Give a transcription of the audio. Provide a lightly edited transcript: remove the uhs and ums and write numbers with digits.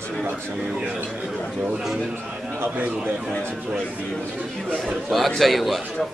Proximity to road games. How big would that fan support be? Well, I'll tell you what.